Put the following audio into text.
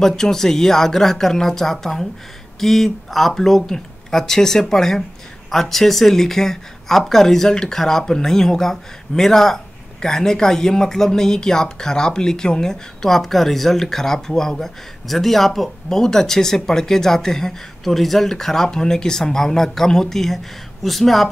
बच्चों से ये आग्रह करना चाहता हूँ कि आप लोग अच्छे से पढ़ें, अच्छे से लिखें, आपका रिज़ल्ट ख़राब नहीं होगा। मेरा कहने का ये मतलब नहीं कि आप ख़राब लिखे होंगे तो आपका रिज़ल्ट ख़राब हुआ होगा। यदि आप बहुत अच्छे से पढ़ के जाते हैं तो रिज़ल्ट ख़राब होने की संभावना कम होती है। उसमें आप।